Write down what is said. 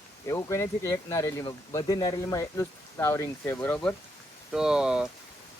એવું કંઈ નથી કે એક નારેલીમાં, બધી નારેલીમાં એટલું જ ફ્લાવરિંગ છે, બરોબર? તો.